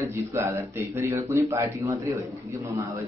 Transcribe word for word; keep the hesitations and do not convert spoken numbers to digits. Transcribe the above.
जितको आधार त्यही, फेरि एउटा कुनै पार्टीको मात्रै होइन कि म माओवादी।